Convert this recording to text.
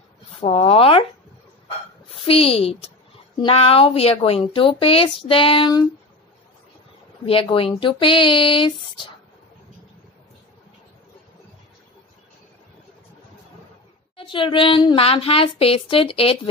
For feet. Now we are going to paste them. We are going to paste. Children, ma'am has pasted it.